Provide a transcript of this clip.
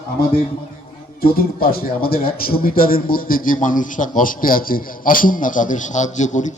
আমাদের চতুর্পাশে, আমাদের 100 মিটারের মধ্যে যে মানুষরা কষ্টে আছে, আসুন না তাদের সাহায্য করি।